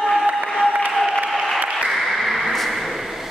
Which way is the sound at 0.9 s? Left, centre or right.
Centre.